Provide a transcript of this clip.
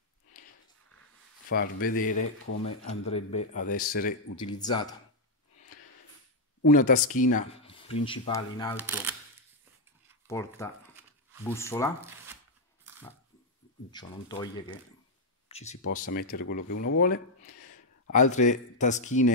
far vedere come andrebbe ad essere utilizzata. Una taschina principale in alto porta bussola, ma ciò non toglie che ci si possa mettere quello che uno vuole. Altre taschine.